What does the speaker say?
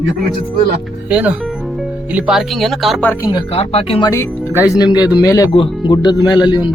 ಏನು ಇಲ್ಲಿ ಪಾರ್ಕಿಂಗ್ ಏನು car parking ಮಾಡಿ ಗೈಸ್. ನಿಮಗೆ ಇದು ಮೇಲೆ ಗುಡ್ಡದ ಮೇಲೆ ಅಲ್ಲಿ ಒಂದು.